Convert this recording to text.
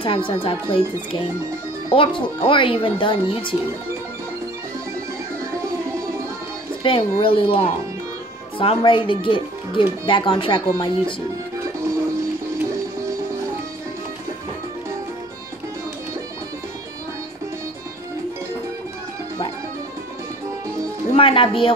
Time since I played this game, or even done YouTube. It's been really long, so I'm ready to get back on track with my YouTube. Right. We might not be able